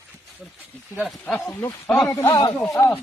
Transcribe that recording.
तुम लोग आओ, आओ, आओ।